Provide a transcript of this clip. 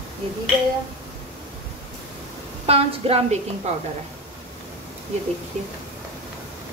ये भी गया। 5 ग्राम बेकिंग पाउडर है, ये देखिए।